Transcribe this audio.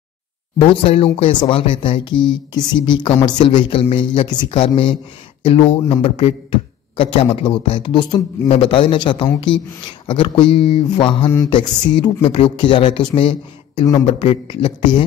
बहुत सारे लोगों का यह सवाल रहता है कि किसी भी कमर्शियल व्हीकल में या किसी कार में yellow number plate का क्या मतलब होता है। तो दोस्तों मैं बता देना चाहता हूं कि अगर कोई वाहन टैक्सी रूप में प्रयोग किया जा रहा है तो उसमें yellow number plate लगती है।